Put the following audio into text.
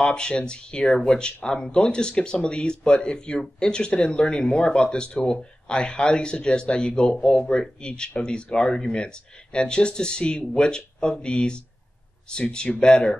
Options here, which I'm going to skip some of these, but if you're interested in learning more about this tool, I highly suggest that you go over each of these arguments and just to see which of these suits you better.